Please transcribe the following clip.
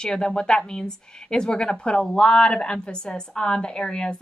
Then what that means is we're going to put a lot of emphasis on the areas.